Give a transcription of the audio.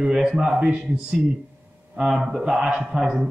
AWS MapBase, you can see that actually ties in